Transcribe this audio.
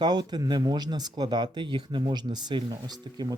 Каути не можна складати, їх не можна сильно ось таким.